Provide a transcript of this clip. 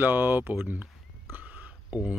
Laub und.